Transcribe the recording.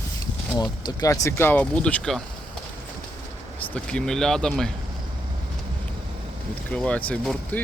От така цікава будочка з такими лядами. Відкриваються і борти.